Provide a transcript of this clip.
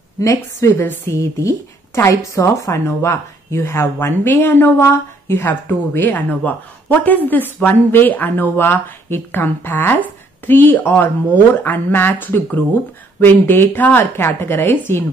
Next, we will see the types of ANOVA. You have one-way ANOVA, you have two-way ANOVA. What is this one-way ANOVA? It compares three or more unmatched group when data are categorized in